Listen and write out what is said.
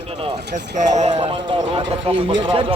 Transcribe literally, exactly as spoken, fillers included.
कस काय आता ते हे.